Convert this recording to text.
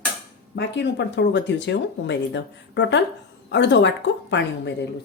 બાકીનું પણ થોડું વધ્યું છે, હું ઉમેરી દઉં. ટોટલ અડધો વાટકો પાણી ઉમેરેલું.